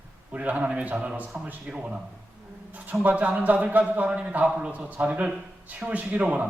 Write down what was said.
우리를 하나님의 자녀로 삼으시기를 원합니다. 초청받지 않은 자들까지도 하나님이 다 불러서 자리를 채우시기를 원합니다.